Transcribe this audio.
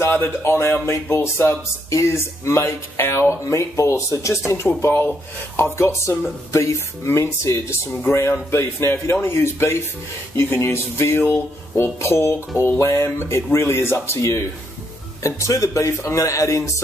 Started on our meatball subs is make our meatballs. So just into a bowl, I've got some beef mince here, just some ground beef. Now if you don't want to use beef, you can use veal or pork or lamb. It really is up to you. And to the beef, I'm going to add in